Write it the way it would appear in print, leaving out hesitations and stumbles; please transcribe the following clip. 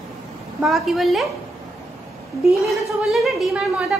বাবা কি বললে? ডিম এনেছো বললে না? ডিম আর ময়দা।